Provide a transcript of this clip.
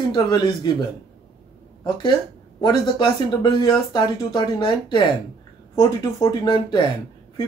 Interval is given. Okay, what is the class interval here? 30 to 39, 10, 40 to 49, 10,